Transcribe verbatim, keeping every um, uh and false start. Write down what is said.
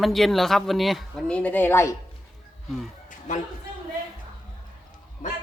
มันเย็นเหรอครับวันนี้ วันนี้ไม่ได้ไล่ อืม มัน มัน